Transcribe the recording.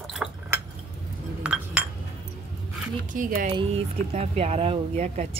ये देखिए गाइस कितना प्यारा हो गया।